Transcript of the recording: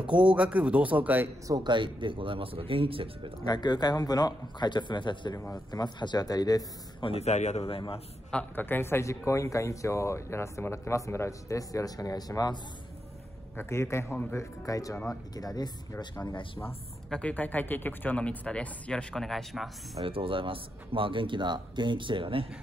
工学部同窓会総会でございますが、現役生が来てくれた。学友会本部の会長を務めさせてもらってます橋渡です。本日はありがとうございます。学園祭実行委員会委員長をやらせてもらってます村内です。よろしくお願いします。学友会本部副会長の池田です。よろしくお願いします。学友会会計局長の三田です。よろしくお願いします。ありがとうございます。まあ元気な現役生がね。